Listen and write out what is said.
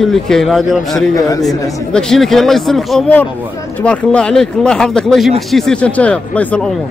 اللي كاين هذه راه مشريه هذه. داكشي اللي كاين. الله يسر لك الأمور، تبارك الله عليك، الله يحفظك، الله يجيب لك شي سير انت، الله يسر الأمور.